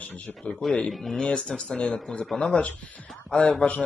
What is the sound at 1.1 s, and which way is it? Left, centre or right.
Speech, left.